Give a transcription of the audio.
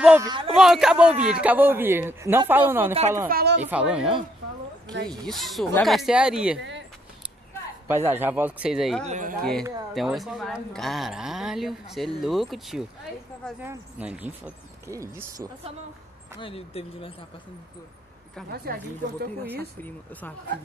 Bom, acabou o vídeo, acabou o vídeo. Não falou não, não falou não. Ele falou mesmo? Que isso? Na mercearia. Rapaziada, já volto com vocês aí. Que tem uns... Caralho, você é louco, tio. O que tá fazendo? Nandinho falou... Que isso? Não, ele teve de nós tava passando por... Nossa, a gente cortou com isso. Eu só.